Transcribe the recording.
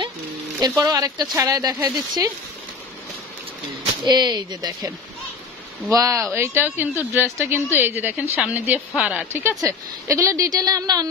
এরপরও আরেকটা ছাড়াই দেখাই দিচ্ছি। এই যে দেখেন, ওয়াও, এইটাও কিন্তু ড্রেসটা কিন্তু এই যে দেখেন সামনে দিয়ে ফাড়া, ঠিক আছে? এগুলো ডিটেলে আমরা।